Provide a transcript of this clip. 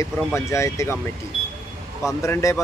Panchayat committee 12.